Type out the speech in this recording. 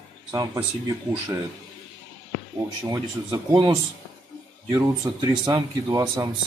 Сам по себе кушает. В общем, вот здесь вот за конус дерутся три самки, два самца.